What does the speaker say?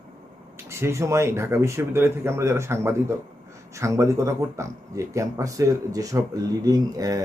সেই সময় ঢাকা বিশ্ববিদ্যালয় থেকে আমরা যারা সাংবাদিকতা করতাম, যে ক্যাম্পাসের যেসব লিডিং